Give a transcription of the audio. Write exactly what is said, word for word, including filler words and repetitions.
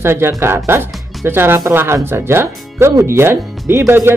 saja ke atas secara perlahan saja. Kemudian di bagian